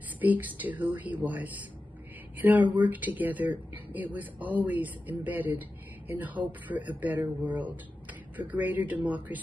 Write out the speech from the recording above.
Speaks to who he was. In our work together, it was always embedded in hope for a better world, for greater democracy.